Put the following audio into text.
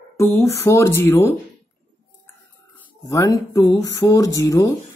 240 1240।